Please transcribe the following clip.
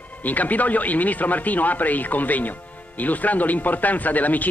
In Campidoglio il ministro Martino apre il convegno, illustrando l'importanza dell'amicizia.